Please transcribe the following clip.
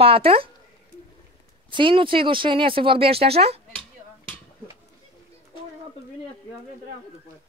Pată? Ție nu ți-i rușine să vorbești așa?